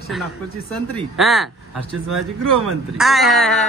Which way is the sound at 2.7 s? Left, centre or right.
Centre.